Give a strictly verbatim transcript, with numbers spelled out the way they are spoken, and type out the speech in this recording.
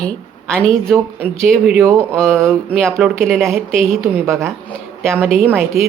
आणि जो जे व्हिडिओ मी अपलोड केलेले आहेत तेही तुम्ही बघा, त्यामध्येही माहिती.